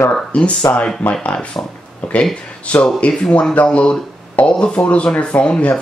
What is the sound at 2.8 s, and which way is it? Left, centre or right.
Speech, left.